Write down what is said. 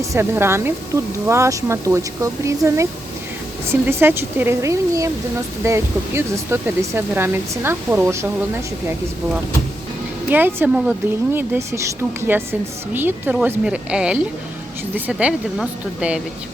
50 грамів. Тут два шматочка обрізаних. 74 гривні 99 копійок за 150 грамів. Ціна хороша, головне, щоб якість була. Яйця молодильні, 10 штук, Ясен Світ, розмір L, 69,99.